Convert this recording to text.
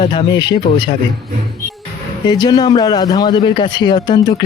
ধামে এসে পৌঁছাবে। এর জন্য আমরা রাধা মাধবের কাছে অত্যন্ত।